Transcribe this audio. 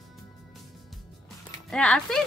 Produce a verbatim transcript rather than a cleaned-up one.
Yeah, I've seen